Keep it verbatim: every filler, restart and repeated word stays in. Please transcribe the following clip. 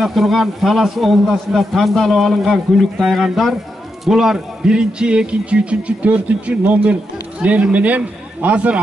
Турган Талас областында тандалып алынган күлүк тайгандар, булар биринчи, экинчи, үчүнчү, төртүнчү номерлери менен азыр.